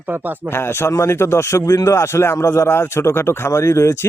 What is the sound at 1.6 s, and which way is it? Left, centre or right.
A man's voice, left.